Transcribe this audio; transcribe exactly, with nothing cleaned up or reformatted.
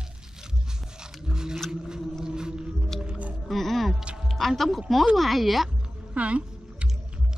Ừ, ừ. Ăn tống cục muối của hai gì á. Hả?